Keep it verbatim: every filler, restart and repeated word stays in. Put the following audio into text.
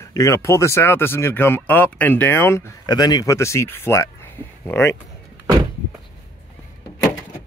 You're gonna pull this out. This is gonna come up and down, and then you can put the seat flat. All right.